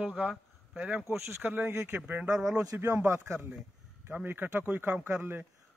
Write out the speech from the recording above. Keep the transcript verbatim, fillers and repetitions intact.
होगा। पहले हम कोशिश कर लेंगे कि बेंडर वालों से भी हम बात कर लें कि हम इकट्ठा कोई काम कर लें।